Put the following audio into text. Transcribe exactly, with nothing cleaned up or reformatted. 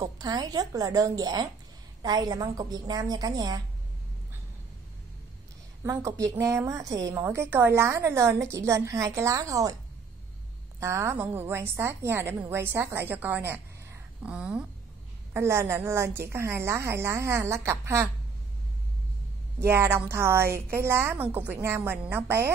Cụt Thái rất là đơn giản. Đây là măng cụt Việt Nam nha cả nhà. Măng cụt Việt Nam á, thì mỗi cái coi lá nó lên, nó chỉ lên hai cái lá thôi. Đó, mọi người quan sát nha, để mình quay sát lại cho coi nè. Ừ. Nó lên là nó lên chỉ có hai lá, hai lá ha, lá cặp ha. Và đồng thời cái lá măng cụt Việt Nam mình nó bé.